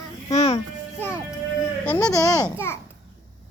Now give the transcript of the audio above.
ம், என்னது?